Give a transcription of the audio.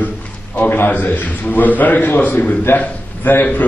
Organisations. We work very closely with DEP. They approve.